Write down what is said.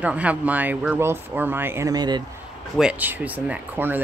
I don't have my werewolf or my animated witch who's in that corner.